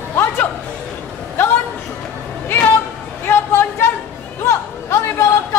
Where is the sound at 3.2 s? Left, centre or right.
Left.